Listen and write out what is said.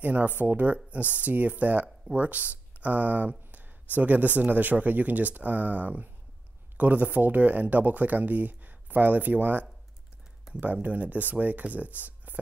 In our folder and see if that works. So again, this is another shortcut. You can just go to the folder and double click on the file if you want, but I'm doing it this way because it's